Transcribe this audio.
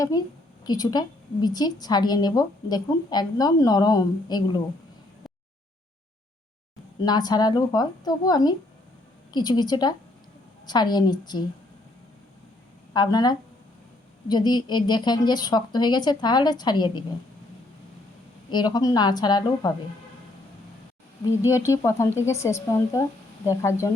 আমি কিছুটা বিচি ছাড়িয়ে নেব। দেখুন একদম নরম, এগুলো না ছাড়ালেও হয়, তবু আমি কিছু কিছুটা ছাড়িয়ে নিচ্ছি। আপনারা যদি এই দেখেন যে শক্ত হয়ে গেছে তাহলে ছাড়িয়ে দিবেন, এরকম না ছাড়ালেও হবে। ভিডিওটি প্রথম থেকে শেষ পর্যন্ত দেখার জন্য।